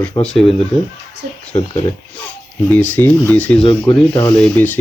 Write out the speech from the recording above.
পরস্পর সি বিন্দুতে ছেদ করে। বিসি ডিসি যোগ করি, তাহলে এবিসি।